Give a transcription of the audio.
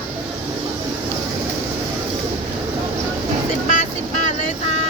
10 บาท 10 บาทเลยจ้า